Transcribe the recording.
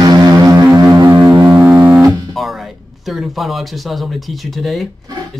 Alright, third and final exercise I'm going to teach you today is